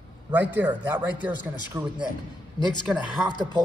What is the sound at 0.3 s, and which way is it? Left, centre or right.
A man's voice, centre.